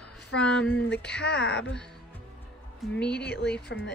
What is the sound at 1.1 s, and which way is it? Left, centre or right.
Speech, left.